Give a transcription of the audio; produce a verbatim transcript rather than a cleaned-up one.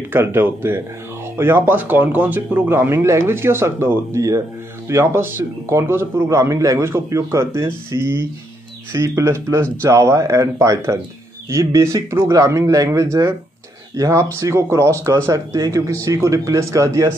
कर रहे होते हैं। और यहाँ पास कौन कौन सी प्रोग्रामिंग लैंग्वेज की आवश्यकता होती है, तो यहाँ पास कौन कौन से प्रोग्रामिंग लैंग्वेज का उपयोग करते हैं, C, C plus plus, Java and Python. ये basic programming language है। यहाँ आप सी को क्रॉस कर सकते हैं क्योंकि सी को रिप्लेस कर दिया।